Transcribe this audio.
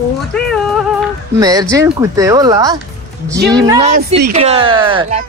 Cu Teo! Mergem cu Teo la gimnastică! La